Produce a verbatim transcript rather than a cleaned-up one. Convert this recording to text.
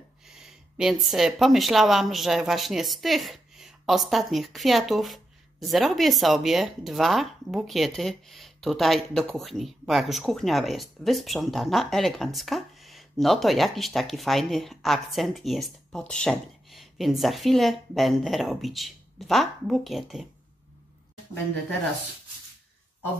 Więc pomyślałam, że właśnie z tych ostatnich kwiatów zrobię sobie dwa bukiety tutaj do kuchni. Bo jak już kuchnia jest wysprzątana, elegancka, no to jakiś taki fajny akcent jest potrzebny. Więc za chwilę będę robić dwa bukiety. Będę teraz